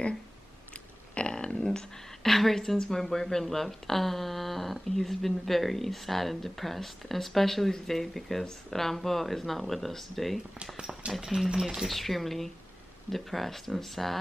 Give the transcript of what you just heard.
And ever since my boyfriend left, he's been very sad and depressed, and especially today because Rambo is not with us today. I think he's extremely depressed and sad.